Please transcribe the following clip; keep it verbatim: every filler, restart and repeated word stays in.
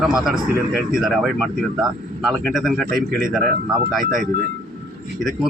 ಮಾತಾಡಿಸ್ತೀವಿ ಅಂತ ಹೇಳ್ತಿದ್ದಾರೆ, ಅವಾಯ್ಡ್ ಮಾಡ್ತೀವಿ ಅಂತ. ನಾಲ್ಕು ಗಂಟೆ ತನಕ ಟೈಮ್ ಕೇಳಿದ್ದಾರೆ, ನಾವು ಕಾಯ್ತಾ ಇದ್ದೀವಿ. ಇದಕ್ಕೂ.